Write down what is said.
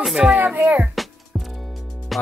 Do I have hair?